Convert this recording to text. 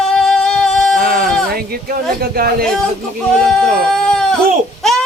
Ah, nainggit ka o nagagalit? Ba't mo kinulam to? Puh!